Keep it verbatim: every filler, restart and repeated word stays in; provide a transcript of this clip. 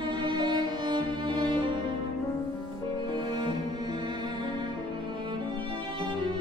(no speech)